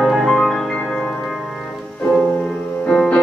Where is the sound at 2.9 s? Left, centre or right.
Centre.